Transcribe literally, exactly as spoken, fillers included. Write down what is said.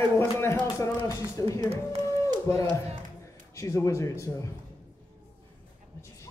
Was in the house. I don't know if she's still here, but uh, she's a wizard, so.